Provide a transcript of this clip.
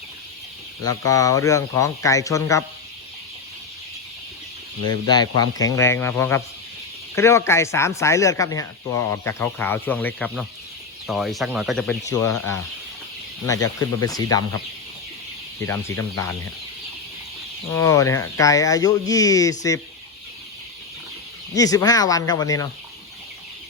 แล้วก็เรื่องของไก่ชนครับ เลยได้ความแข็งแรงมาพร้อมครับเขาเรียกว่าไก่สามสายเลือดครับเนี่ยฮะตัวออกจากขาวๆช่วงเล็กครับเนาะ ต่ออีกสักหน่อยก็จะเป็นชัว น่าจะขึ้นมาเป็นสีดำครับ สีดำสีน้ำตาลเนี่ย โอ้เนี่ยฮะไก่อายุ25 วันครับวันนี้เนาะ